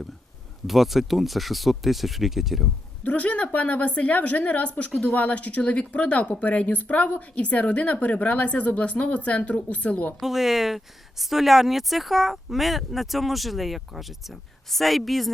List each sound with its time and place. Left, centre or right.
0.7 s speech: centre
3.0 s speech: left
10.2 s speech: centre